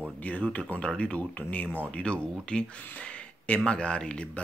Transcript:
Dire tutto il contrario di tutto nei modi dovuti e magari le